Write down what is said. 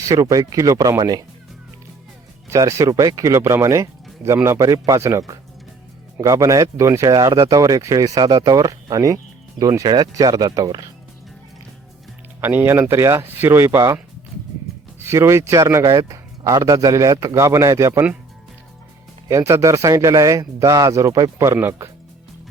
400 रुपये किलोप्रमाणे, 400 रुपये किलोप्रमाणे जमनापरी पाच नग गाभण आहेत. दोन शेळ्या आठ दातावर, एक शेळी सहा दातावर आणि दोन शेळ्या चार दातावर. आणि यानंतर या शिरोई पहा. शिरोई चार नग आहेत, आठ दात झालेले आहेत, गाभण आहेत या पण. यांचा दर सांगितलेला आहे 10,000 रुपये पर नग.